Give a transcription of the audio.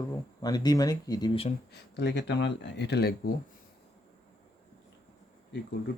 মানে ডি মানে কি? ডিভিশন। তাহলে এক্ষেত্রে আমরা এটা লিখবো ইকুয়াল টু।